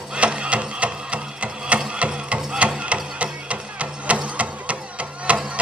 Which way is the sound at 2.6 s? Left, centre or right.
Right.